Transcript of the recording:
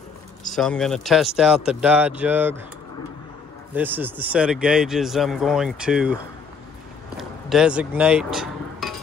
So I'm going to test out the dye jug. This is the set of gauges I'm going to designate.